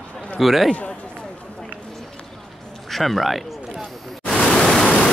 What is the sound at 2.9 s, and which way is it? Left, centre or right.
Speech, centre.